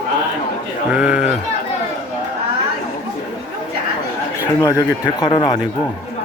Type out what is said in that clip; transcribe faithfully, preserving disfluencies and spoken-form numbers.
에, 설마 저기 데칼은 아니고.